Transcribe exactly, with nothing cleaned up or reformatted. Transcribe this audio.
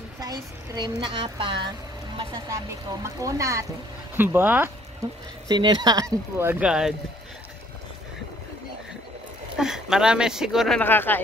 Sa ice cream na apa, ang masasabi ko, makunat. Ba? Siniraan po agad. Marami siguro nakakain.